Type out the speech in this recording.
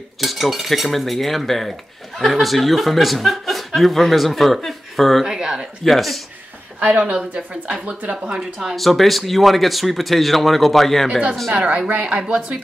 Just go kick them in the yam bag. And it was a euphemism for I got it. Yes. I don't know the difference. I've looked it up 100 times. So basically, you want to get sweet potatoes. You don't want to go buy yam bags. It doesn't matter. I bought sweet